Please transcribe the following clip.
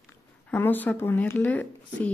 Vamos a ponerle, si